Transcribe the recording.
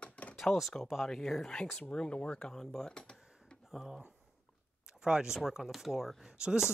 telescope out of here to make some room to work on, but I'll probably just work on the floor. So this